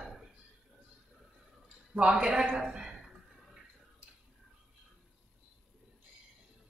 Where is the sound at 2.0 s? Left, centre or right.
Centre.